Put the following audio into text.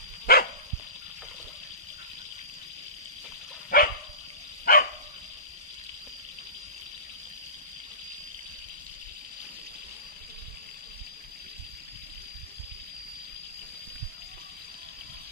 (no speech)